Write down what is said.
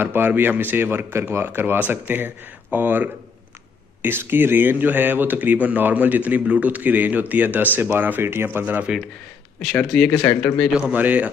पार भी हम इसे वर्क करवा सकते हैं। और इसकी रेंज जो है वो तकरीबन नॉर्मल जितनी ब्लूटूथ की रेंज होती है 10 से 12 फीट या 15 फीट। शर्त यह कि सेंटर में जो हमारे।